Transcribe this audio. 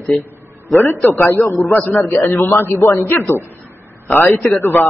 Wanti tokko kaayyoon gurbaa sun arge ilmummaan kii bu'an hin jirtu. Haa itti gad dhufa.